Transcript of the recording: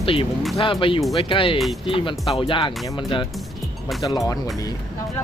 ติผมถ้าไปอยู่ใกล้ๆที่มันเตาย่างอย่างเงี้ยมันจะร้อนกว่านี้